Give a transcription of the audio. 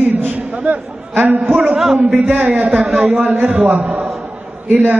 أنقلكم بداية أيها الإخوة إلى.